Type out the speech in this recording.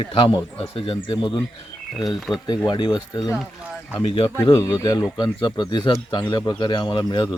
ठाम आहोत असं जनतेमधून प्रत्येक वाडी वस्त्यातून आम्ही जेव्हा फिरत होतो त्या लोकांचा प्रतिसाद चांगल्या प्रकारे आम्हाला मिळत होता.